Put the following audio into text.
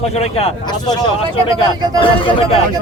600 টাকা, 500, 800 টাকা, 800 টাকা।